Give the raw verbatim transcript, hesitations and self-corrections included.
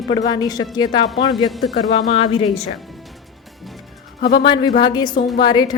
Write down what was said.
પડવાની શક્યતા પણ વ્યક્ત કરવામાં આવી રહી છે. હવામાન વિભાગે સોમવારે.